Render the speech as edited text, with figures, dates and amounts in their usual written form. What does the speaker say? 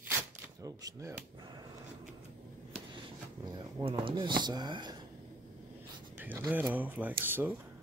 Oh, snap. We got one on this side. Peel that off like so.